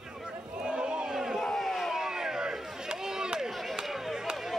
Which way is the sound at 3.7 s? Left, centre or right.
Centre.